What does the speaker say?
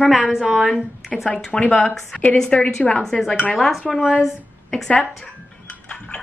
From Amazon. It's like 20 bucks. It is 32 ounces like my last one was, except